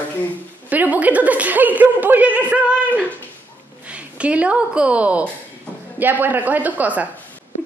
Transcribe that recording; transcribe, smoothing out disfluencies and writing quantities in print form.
Aquí. ¿Pero por qué tú te trajiste un pollo en esa vaina? ¡Qué loco! Ya pues, recoge tus cosas.